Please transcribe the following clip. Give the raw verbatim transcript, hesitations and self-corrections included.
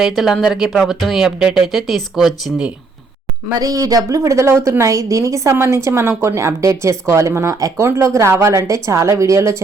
రైతులందరికీ ప్రభుత్వం ఈ అప్డేట్ అయితే తీసుకువచ్చింది. మరి ఈ డబ్బులు విడుదలవుతున్నాయి. దీనికి సంబంధించి మనం కొన్ని అప్డేట్ చేసుకోవాలి. మనం అకౌంట్లోకి రావాలంటే చాలా వీడియోలో.